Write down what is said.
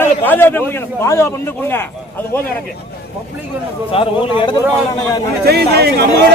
பாதுகாப்பு முக்கியம். பாதுகாப்பு வந்து கொடுங்க, அது போதும் எனக்கு. சார், உங்களுக்கு இடத்துல. செய்யுங்க, எங்க அம்மா.